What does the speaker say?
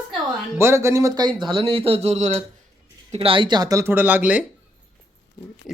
बरं, गनिमत काही झालं नाही इथं जोर जोरात. तिकडे आईच्या हाताला थोडं लागलंय.